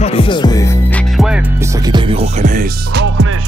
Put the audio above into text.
X-Wave. Ich sag ihr, Baby, rauch kein Haze.